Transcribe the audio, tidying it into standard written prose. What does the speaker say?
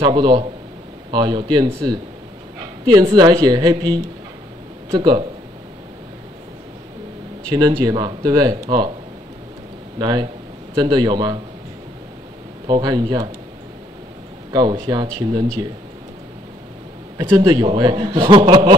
差不多啊，有电视，电视还写 Happy 这个情人节嘛，对不对？哦，来，真的有吗？偷看一下，告我虾情人节，哎，真的有哎。